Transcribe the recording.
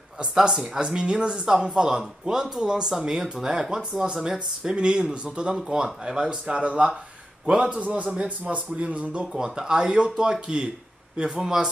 Tá assim, as meninas estavam falando, quanto lançamento, né? Quantos lançamentos femininos, não tô dando conta. Aí vai os caras lá, quantos lançamentos masculinos, não dou conta. Aí eu tô aqui, perfume.